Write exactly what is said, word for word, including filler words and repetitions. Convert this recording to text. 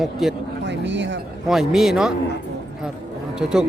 หกเจ็ด ห้อยมีครับ ห้อยมีเนาะครับโชค